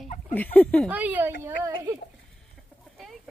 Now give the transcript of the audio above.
Oi, oi, oi.